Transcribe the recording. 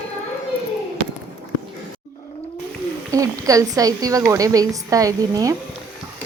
ಹಿಟ್ಟು ಕಲಸಾಯ್ತು, ಇವಾಗ ವಡೆ ಬೇಯಿಸ್ತಾ ಇದ್ದೀನಿ.